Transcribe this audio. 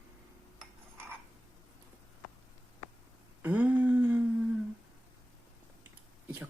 Як